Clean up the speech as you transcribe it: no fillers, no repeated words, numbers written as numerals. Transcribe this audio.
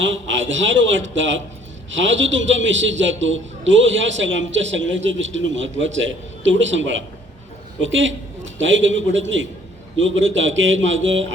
आधार वाटतात. हा जो तुमचा मेसेज जातो तो ह्या आमच्या सगळ्यांच्या दृष्टीनं महत्त्वाचा आहे. तेवढं सांभाळा. ओके, काही कमी पडत नाही जोपर्यंत काके आहेत मागं.